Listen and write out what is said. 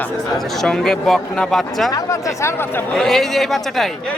আচ্ছা, সঙ্গে বকনা বাচ্চা। এই যে এই বাচ্চাটাই।